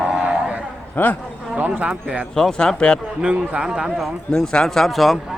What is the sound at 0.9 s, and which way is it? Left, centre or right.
Speech, left.